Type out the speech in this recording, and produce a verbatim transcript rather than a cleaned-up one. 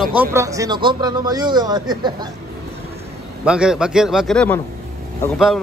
No compra, si no compra, no me ayude. Va a querer, va a querer, va a querer, mano. A comprar uno.